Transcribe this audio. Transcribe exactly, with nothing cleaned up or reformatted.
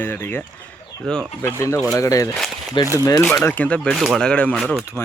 ಅಡಿಗೆ. ಇದು ಬೆಡ್ಡಿಂದ ಒಳಗಡೆ ಇದೆ. ಬೆಡ್ ಮೇಲೆ ಮಾಡೋದಕ್ಕಿಂತ ಬೆಡ್ ಒಳಗಡೆ ಮಾಡಿದ್ರೆ ಉತ್ತಮ.